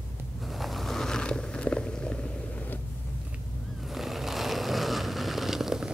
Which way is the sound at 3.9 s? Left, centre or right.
Centre.